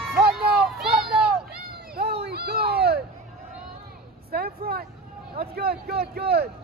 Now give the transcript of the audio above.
Front now, front now. Belly, good. Stay in front. That's good, good, good.